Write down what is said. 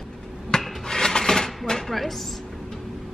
White rice.